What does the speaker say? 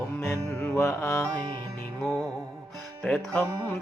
แม่นว่าอ้ายนี่โง่ แต่ทำ